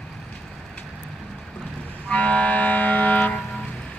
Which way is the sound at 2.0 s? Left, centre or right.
Left.